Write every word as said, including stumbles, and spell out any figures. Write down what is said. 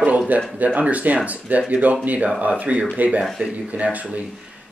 That, that understands that you don't need a, a three-year payback, that you can actually.